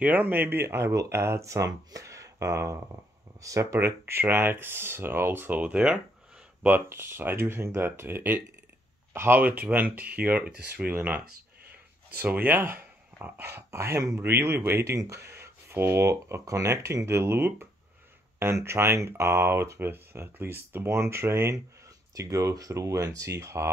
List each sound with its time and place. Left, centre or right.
0.0 s speech: right
4.1 s speech: right
5.6 s speech: centre
6.9 s speech: right
9.4 s speech: right
12.2 s speech: right
22.1 s speech: right